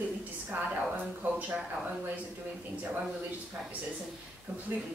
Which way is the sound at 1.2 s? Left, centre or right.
Right.